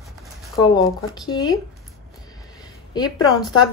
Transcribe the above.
Coloco aqui. E pronto, tá?